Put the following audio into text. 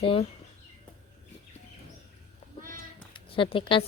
সাথে কাঁচা।